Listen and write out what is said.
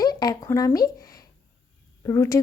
এখন আমি রুটি।